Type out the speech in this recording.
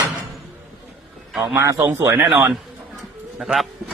ออกมาทรงสวยแน่นอน นะครับ